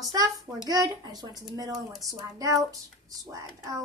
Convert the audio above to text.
Stuff, we're good. I just went to the middle and went swagged out, swagged out.